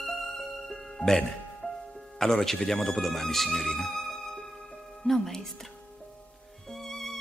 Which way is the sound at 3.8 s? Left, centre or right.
Centre.